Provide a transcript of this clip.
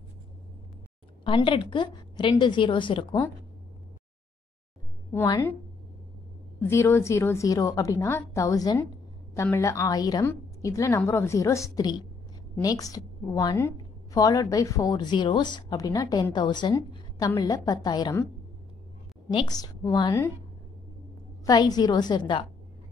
100க்கு ரெண்டு ஜீரோஸ் இருக்கும். 1000 அப்படின்னா 1000, தமிழில் 1000. இதில் number of zeros 3. Next 1 followed by 4 zeros அப்படின்னா 10,000, தமிழில் 10,000. நெக்ஸ்ட் 1 5 ஜீரோஸ் இருந்தால்.